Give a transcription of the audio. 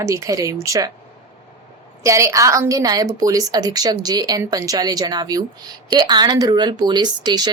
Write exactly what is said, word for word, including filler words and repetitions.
દેખાઈ રહ્યું છે. ત્યારે આ અંગે નાયબ પોલીસ અધિક્ષક જે એન પંચાલે જણાવ્યું કે આણંદ rural police station.